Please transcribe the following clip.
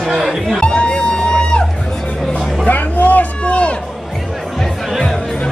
Гармошку!